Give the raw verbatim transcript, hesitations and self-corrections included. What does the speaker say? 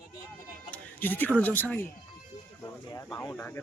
जिथे तिकडून जाऊन सांग.